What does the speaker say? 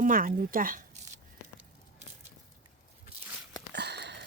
หมานอยู่จ้ะ